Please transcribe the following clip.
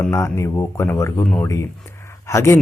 ನೀವು ಕೊನೆವರೆಗೂ ನೋಡಿ. ಹಾಗೆ.